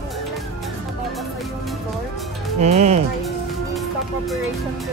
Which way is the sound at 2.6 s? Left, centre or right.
Centre.